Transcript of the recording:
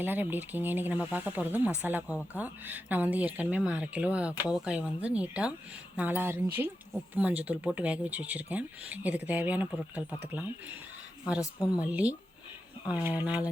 எல்லோரும் எப்படி இருக்கீங்க? இன்றைக்கி நம்ம பார்க்க போகிறது மசாலா கோவக்காய். நான் வந்து ஏற்கனவே 1/2 கிலோ கோவக்காயை வந்து நீட்டாக நாலாக அரிஞ்சு உப்பு மஞ்சத்தூள் போட்டு வேக வச்சு வச்சுருக்கேன். இதுக்கு தேவையான பொருட்கள் பார்த்துக்கலாம். 1/2 ஸ்பூன் மல்லி, 4-5.